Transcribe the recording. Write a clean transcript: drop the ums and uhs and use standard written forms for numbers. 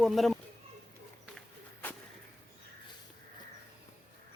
1.5.